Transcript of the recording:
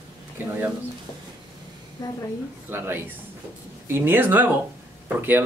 Que no habíamos. La raíz. La raíz. Y ni es nuevo, porque ya